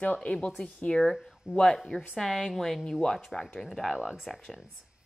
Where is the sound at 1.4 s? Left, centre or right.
Centre.